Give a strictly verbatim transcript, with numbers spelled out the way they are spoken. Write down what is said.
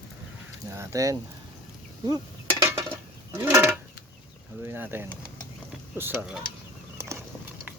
Natin. Woo! Yun. Haluin natin. Oh, sarap.